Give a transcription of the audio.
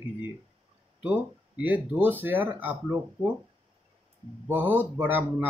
कीजिए। तो ये दो शेयर आप लोग को बहुत बड़ा मुनाफा।